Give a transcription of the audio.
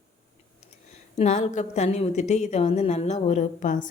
4 cup தண்ணி ஊற்றிட்டு இதை வந்து நல்லா ஒரு